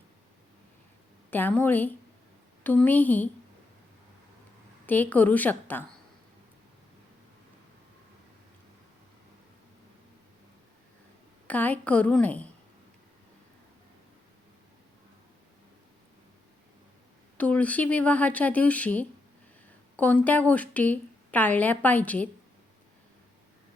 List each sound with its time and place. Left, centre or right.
1.3 s a woman's voice: centre
4.9 s a woman's voice: centre
11.4 s a woman's voice: centre
17.3 s a woman's voice: centre